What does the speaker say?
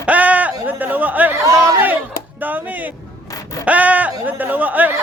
Ah! Ang dalawa. Ay, ang dami! Dami! Ah! Ang dalawa. Ay!